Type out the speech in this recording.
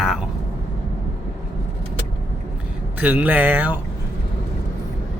าว ถึงแล้ว